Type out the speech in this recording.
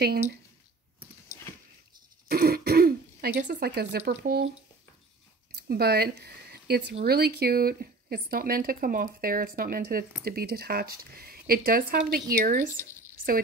Chain. I guess it's like a zipper pull, but it's really cute. It's not meant to come off there. It's not meant to be detached. It does have the ears, so it